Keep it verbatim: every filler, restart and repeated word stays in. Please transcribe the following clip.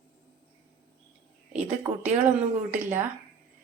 ഇത് കുട്ടികളൊന്നും കൂട്ടില്ല.